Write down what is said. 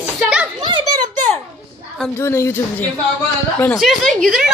That's my bed up there. I'm doing a YouTube video right now. Seriously, you didn't.